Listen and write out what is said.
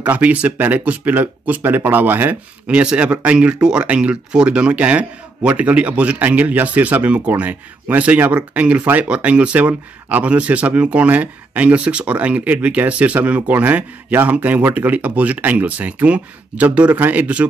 काफ़ी इससे पहले कुछ पहले पढ़ा हुआ है। जैसे यहाँ पर एंगल 2 और एंगल 4 दोनों क्या है, vertically opposite angle या शीर्षाभिमुख कोण है। वैसे यहाँ पर एंगल 5 और एंगल 7 आपस में शीर्षाभिमुख कोण है, एंगल 6 और एंगल 8 भी क्या है, शीर्षाभिमुख कोण है, या हम कहें vertically opposite angles हैं। क्यों? जब दो रेखाएं एक दूसरे